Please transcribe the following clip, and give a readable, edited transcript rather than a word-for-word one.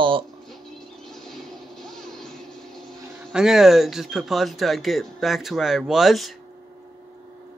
I'm gonna just put pause until I get back to where I was.